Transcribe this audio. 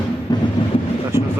Так що.